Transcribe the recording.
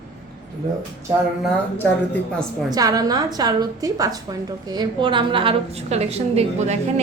হলো 4 আনা 4 রতি 5 পয়েন্ট। 4 আনা 4 রত্তি 5 পয়েন্ট। ওকে, এরপর আমরা আরো কিছু কালেকশন দেখবো। দেখেন।